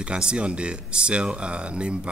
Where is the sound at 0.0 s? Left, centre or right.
Centre.